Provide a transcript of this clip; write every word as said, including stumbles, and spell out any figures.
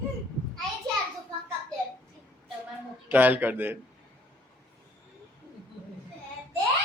અહીંથી અડધો ભાગ કાપ દે. ટ્રાયલ કર દે. દે.